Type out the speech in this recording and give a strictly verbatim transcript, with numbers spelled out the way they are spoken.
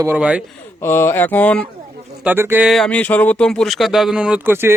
বড় ভাই। আহ, এখন তাদেরকে আমি সর্বোত্তম পুরস্কার দেওয়ার জন্য অনুরোধ করছি।